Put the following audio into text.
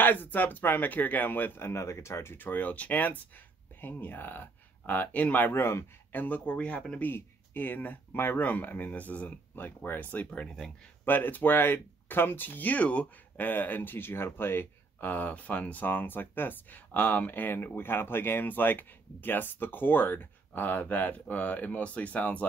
Guys, what's up? It's Brian back here again with another guitar tutorial. Chance Pena in my room. And look where we happen to be, in my room. I mean, this isn't like where I sleep or anything, but it's where I come to you and teach you how to play fun songs like this. And we kind of play games like Guess the Chord, that it mostly sounds like.